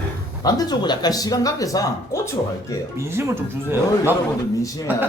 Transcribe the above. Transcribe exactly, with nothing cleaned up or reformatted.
반대쪽은 약간 시간 관계상 꽃으로 갈게요. 민심을 좀 주세요. 뭘 여러분들 민심이야.